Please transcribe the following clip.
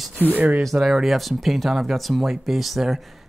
Two areas that I already have some paint on. I've got some white base there.